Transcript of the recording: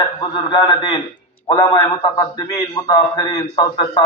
বুজুর্গান দিন, উলামায়ে মুতাকাদ্দিমিন, মুতাআখিরিন, সলফে।